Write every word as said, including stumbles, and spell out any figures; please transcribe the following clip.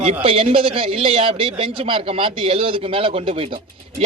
இப்ப எண்பதுக்கு இல்லையா, அப்படி பெஞ்ச் மார்க்கை மாத்தி எழுபதுக்கு மேல கொண்டு போயிட்டோம்.